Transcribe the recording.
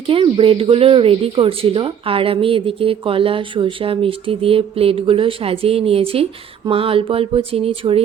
ব্রেডগুলো ready করছিল, আর আমি এদিকে কলা, শসা, মিষ্টি দিয়ে প্লেটগুলো সাজিয়ে নিয়েছি। মা অল্প অল্প চিনি ছড়িয়ে।